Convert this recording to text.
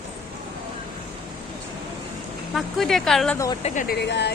മക്കുന്റെ കള്ള നോട്ടം കണ്ടില്ലേ?